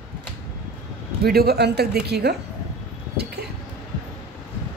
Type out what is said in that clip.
Video को अंत तक देखिएगा, ठीक है।